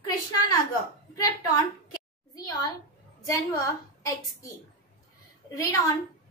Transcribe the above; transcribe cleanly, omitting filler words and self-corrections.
Krishnanagar, Krypton K, Xeon, Denver XE, Radon.